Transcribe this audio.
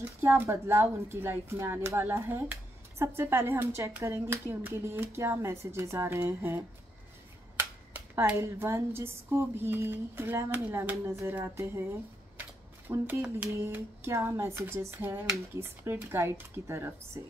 क्या बदलाव उनकी लाइफ में आने वाला है। सबसे पहले हम चेक करेंगे कि उनके लिए क्या मैसेजेस आ रहे हैं। पाइल 1 जिसको भी 11 11 नज़र आते हैं उनके लिए क्या मैसेजेस हैं उनकी स्पिरिट गाइड की तरफ से।